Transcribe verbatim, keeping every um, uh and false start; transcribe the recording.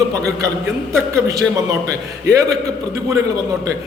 പകൽക്കാലം എന്തൊക്കെ വിഷയം വന്നോട്ടെ, ഏതൊക്കെ പ്രതികൂലങ്ങൾ വന്നോട്ടെ.